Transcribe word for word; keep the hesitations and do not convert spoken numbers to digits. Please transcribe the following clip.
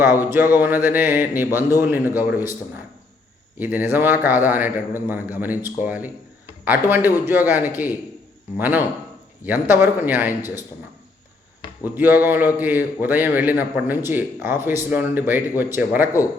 ఆ ఉద్యోగం ఉన్నదనే నీ బంధువులు నిన్ను గౌరవిస్తున్నారు. ఇది నిజమా కాదా అనేటటువంటిది మనం గమనించుకోవాలి. అటువంటి ఉద్యోగానికి మనం ఎంతవరకు న్యాయం చేస్తున్నాం? ఉద్యోగంలోకి ఉదయం వెళ్ళినప్పటి నుంచి ఆఫీసులో నుండి బయటికి వచ్చే వరకు.